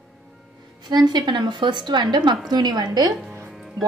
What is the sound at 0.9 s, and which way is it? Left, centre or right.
A woman's voice, right.